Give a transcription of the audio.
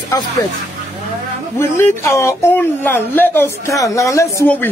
Aspect. We need our own land. Let us stand and let's see what we.